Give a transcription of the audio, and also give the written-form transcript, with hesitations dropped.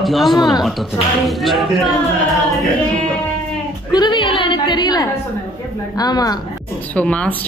வித்தியாசமான மாற்றத்தை குருவி எல்லாம் எனக்கு தெரியல. ஆமா. So master.